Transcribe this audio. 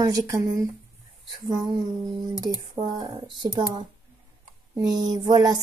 Manger quand même. Souvent, des fois, c'est pas grave. Mais voilà.